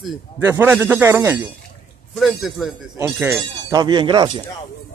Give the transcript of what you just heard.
Sí. ¿De frente chocaron ellos? Frente, frente, sí. Ok, está bien, gracias.